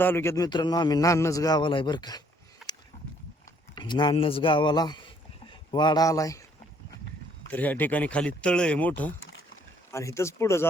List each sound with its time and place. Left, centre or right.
0.0 s a man's voice: centre
2.6 s a sound: centre
3.8 s speech: centre
7.5 s a man's voice: centre